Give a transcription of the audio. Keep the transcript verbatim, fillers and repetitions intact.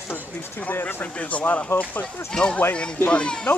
These two dads think there's a lot of hope, but there's no way anybody, no.